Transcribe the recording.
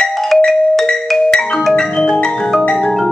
(no speech)